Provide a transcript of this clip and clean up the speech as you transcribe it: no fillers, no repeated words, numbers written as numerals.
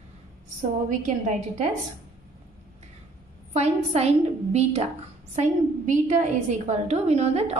So we can write it as find sine beta. Sine beta is equal to, we know that